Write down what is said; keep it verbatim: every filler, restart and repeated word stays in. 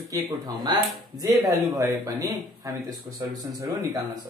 के को ठाउँमा जे भ्यालु भए पनि हामी त्यसको सल्युसन्सहरू निकाल्न सक्छौँ।